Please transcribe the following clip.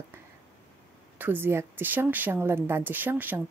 Thuziak chi hrang hrang lan dan chi hrang hrang.